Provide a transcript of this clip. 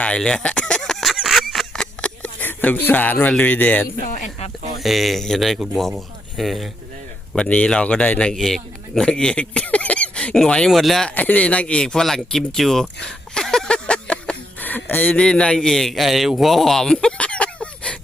ายแล้ว สงสารมันลุยแดด Before and after. เออเห็นไหมคุณหมอบอกเออวันนี้เราก็ได้นางเอกนางเอก หงอยหมดแล้วไอ้นี่นางเอกฝรั่งกิมจู ไอ้นี่นางเอกไอ้หัวหอม